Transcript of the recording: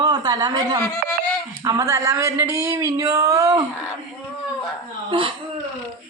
തല്ലാൻ വരുന്ന അമ്മ, തല്ലാൻ വരുന്നടി മിന്നോ.